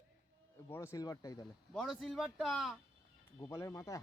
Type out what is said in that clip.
বড় সিলভারটাই তাহলে। বড় সিলভারটা। গোপালের মাথায়।